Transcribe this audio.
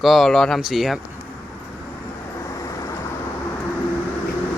ก็รอทำสีครับ